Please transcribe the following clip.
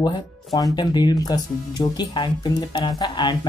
वो है quantum realm का सूट, जो कि हैंक पिम ने पहना था। एंटमैन।